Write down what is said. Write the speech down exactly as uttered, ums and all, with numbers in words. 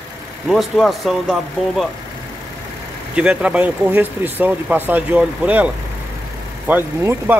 Numa situação da bomba estiver trabalhando com restrição de passagem de óleo por ela, faz muito barulho.